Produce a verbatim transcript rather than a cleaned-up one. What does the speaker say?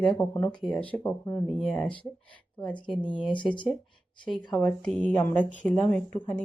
দেয়, কখনো খেয়ে আসে, কখনো নিয়ে আসে। তো আজকে নিয়ে এসেছে, সেই খাবারটি আমরা খেলাম একটুখানি।